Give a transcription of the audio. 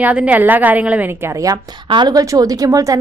ശ്രീനാഥിന്റെ എല്ലാ കാര്യങ്ങളും എനിക്കറിയാം. ആളുകൾ ചോദിക്കുമ്പോൾ തന്നെ.